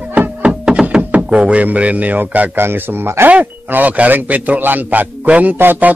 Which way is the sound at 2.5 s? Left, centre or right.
Right.